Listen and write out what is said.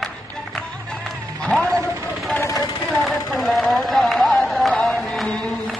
കെട്ടിനകത്തുള്ള Roja Rajarani.